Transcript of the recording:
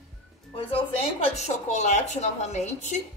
Pois eu venho com a de chocolate novamente.